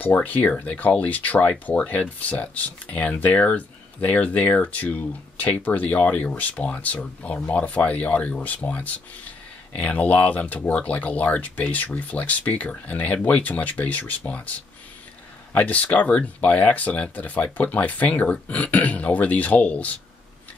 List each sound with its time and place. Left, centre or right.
0.0 s speech: centre